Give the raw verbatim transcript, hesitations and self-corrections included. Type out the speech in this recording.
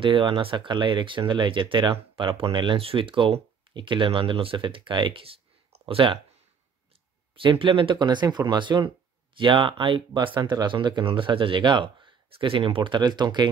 Van a sacar la dirección de la billetera para ponerla en SweetGo y que les manden los F T K X? O sea, simplemente con esa información ya hay bastante razón de que no les haya llegado. Es que sin importar el token.